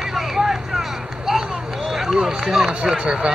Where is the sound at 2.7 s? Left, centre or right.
Right.